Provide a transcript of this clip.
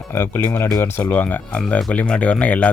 கொல்லிமலை அடிவாரம்னு சொல்லுவாங்க. அந்த கொல்லிமலை அடிவாரம்னா எல்லா.